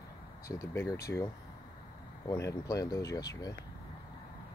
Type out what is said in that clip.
See the bigger two. I went ahead and planted those yesterday.